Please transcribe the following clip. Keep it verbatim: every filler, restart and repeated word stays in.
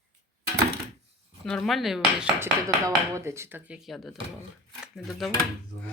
Нормально вийшов, чи ти додавав води, чи так, як я додавала? Не додавав?